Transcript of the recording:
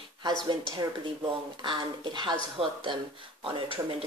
has went terribly wrong, and it has hurt them on a tremendous.